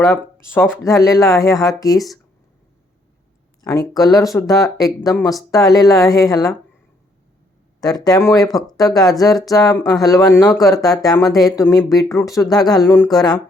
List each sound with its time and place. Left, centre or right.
0.0 s speech: centre
3.9 s speech: centre
7.8 s speech: centre